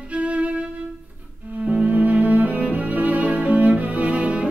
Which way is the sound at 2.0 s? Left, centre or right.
Right.